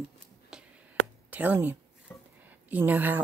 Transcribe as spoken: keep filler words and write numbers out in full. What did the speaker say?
Telling you, you know how